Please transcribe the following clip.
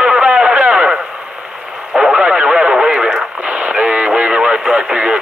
57. Old Country Rabbit waving. Hey, waving right back to you.